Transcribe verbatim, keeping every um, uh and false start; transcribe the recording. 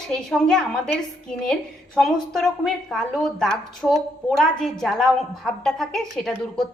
সেই সঙ্গে আমাদের স্কিনের সমস্ত রকমের কালো দাগ ছোপ, পোড়া যে জ্বালা ভাবটা থাকে সেটা দূর করতে।